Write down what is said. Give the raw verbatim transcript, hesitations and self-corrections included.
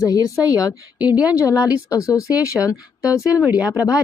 Zaheer Sayyad, Indian journalist association तहसील media प्रभारी.